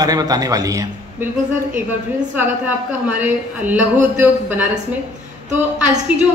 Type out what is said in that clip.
बारे में बताने वाली हैं। बिल्कुल सर, एक बार फिर से स्वागत है आपका हमारे लघु उद्योग बनारस में। तो आज की जो